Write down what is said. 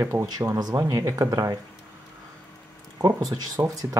Получила название EcoDrive. Корпус у часов титановый.